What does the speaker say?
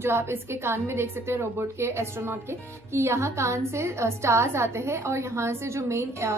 जो आप इसके कान में देख सकते हैं रोबोट के, एस्ट्रोनॉट के, कि यहाँ कान से स्टार्स आते हैं और यहाँ से जो मेन